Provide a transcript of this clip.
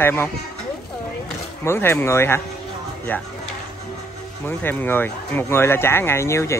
Thêm không? Mướn thêm người hả? Dạ. Mướn thêm người. Một người là trả ngày nhiêu chị?